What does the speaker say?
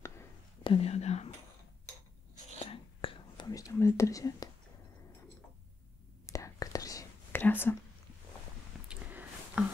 Tady ho dám. Tak, doufám, že tam bude držet. Tak, drží. Krása. A.